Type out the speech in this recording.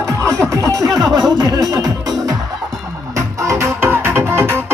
啊，这个老同学。